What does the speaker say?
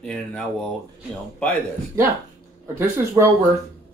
And I will, buy this. Yeah. This is well worth.